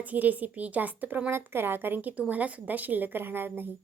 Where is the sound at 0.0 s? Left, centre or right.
Right.